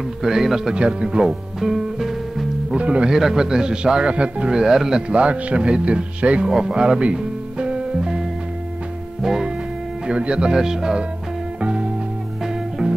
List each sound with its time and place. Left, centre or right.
0.2 s a man's voice: centre
2.7 s speech: right
3.1 s a man's voice: centre
5.1 s speech: right
6.6 s music: centre
10.0 s a man's voice: centre
11.6 s music: centre